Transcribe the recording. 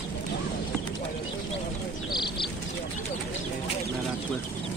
Evet, meraklı.